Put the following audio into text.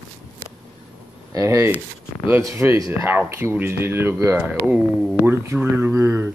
And hey, let's face it, how cute is this little guy? Oh, what a cute little guy.